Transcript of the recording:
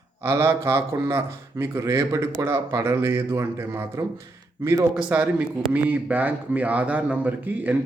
అలా కాకుండా మీకు రేపటికి కూడా పడలేదు అంటే మాత్రం మీరు ఒక్కసారి మీకు మీ బ్యాంక్ మీ ఆధార్ నంబర్కి.